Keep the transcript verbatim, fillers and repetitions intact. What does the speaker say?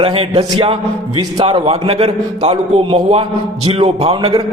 રહે ઢસિયા, વિસ્તાર વાઘનગર, તાલુકો મહુવા, જિલ્લો ભાવનગર.